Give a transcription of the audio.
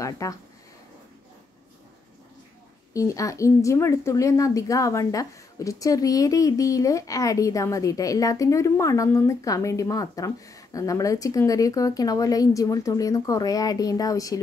കേട്ടോ. ഇഞ്ചിയും വെളുത്തുള്ളിയൊന്നും അധികം ആവണ്ട, ഒരു ചെറിയ രീതിയിൽ ആഡ് ചെയ്താൽ മതി കേട്ടോ. എല്ലാത്തിന്റെ ഒരു മണം ഒന്ന് നിൽക്കാൻ വേണ്ടി മാത്രം. നമ്മൾ ചിക്കൻ കറിയൊക്കെ വെക്കണ പോലെ ഇഞ്ചിയും വെളുത്തുള്ളിയൊന്നും കുറേ ആഡ് ചെയ്യേണ്ട ആവശ്യമില്ല.